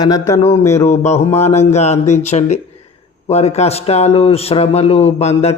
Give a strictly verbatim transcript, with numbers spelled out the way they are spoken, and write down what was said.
ఘనతను మీరు బహుమానంగా అందించండి. వారి కష్టాలు, శ్రమలు, బంధ.